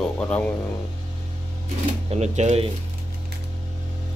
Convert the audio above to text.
Vào trong cho nó chơi.